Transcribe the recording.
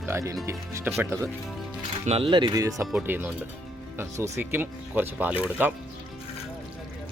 കാര്യം എനിക്ക് ഇഷ്ടപ്പെട്ടത്. നല്ല രീതിയിൽ സപ്പോർട്ട് ചെയ്യുന്നുണ്ട്. സൂസിക്കും കുറച്ച് പാല് കൊടുക്കാം.